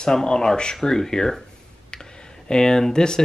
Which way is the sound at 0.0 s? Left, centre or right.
Centre.